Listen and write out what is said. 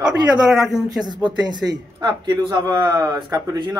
Mas por que a Dora que não tinha essas potências aí? Ah, porque ele usava escape original.